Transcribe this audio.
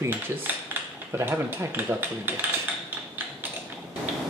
Inches, but I haven't tightened it up fully yet.